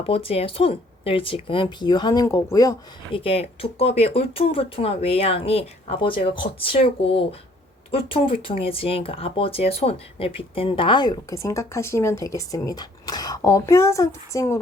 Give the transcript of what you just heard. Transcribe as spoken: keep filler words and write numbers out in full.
아버지의 손을 지금 비유하는 거고요. 이게 두꺼비의 울퉁불퉁한 외양이 아버지가 거칠고 울퉁불퉁해진 그 아버지의 손을 빗댄다, 이렇게 생각하시면 되겠습니다. 어, 표현상 특징으로.